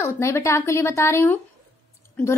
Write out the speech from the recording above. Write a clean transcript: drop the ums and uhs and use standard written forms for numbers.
उतना ही बेटा आपके लिए बता रही हूँ।